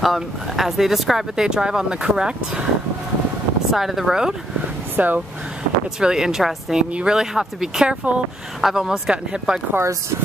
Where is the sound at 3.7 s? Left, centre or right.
Centre.